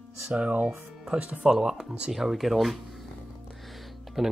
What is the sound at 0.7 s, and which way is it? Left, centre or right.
Speech, centre.